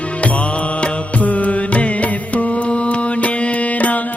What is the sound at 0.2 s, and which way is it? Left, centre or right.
Music, left.